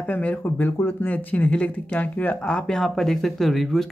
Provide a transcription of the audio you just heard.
पे मेरे को बिल्कुल उतनी अच्छी नहीं लगती, क्योंकि आप यहाँ पर देख सकते हो रिव्यूज़।